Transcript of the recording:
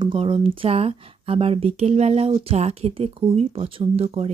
গরম চা, আবার বিকেলবেলাও চা খেতে খুবই পছন্দ করে।